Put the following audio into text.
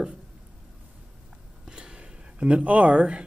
And then R